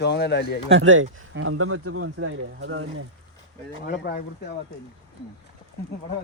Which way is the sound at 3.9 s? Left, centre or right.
Left.